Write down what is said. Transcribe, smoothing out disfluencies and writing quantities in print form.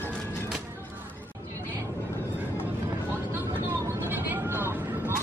お一つのお求めですと。